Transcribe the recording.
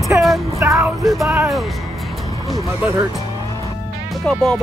10,000 miles! Ooh, my butt hurts. Look how ball.